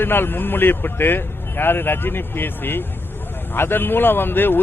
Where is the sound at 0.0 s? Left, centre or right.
Left.